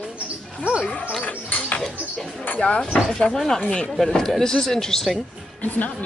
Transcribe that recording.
No, you're fine. Yeah. It's definitely not meat, but it's good. This is interesting. It's not.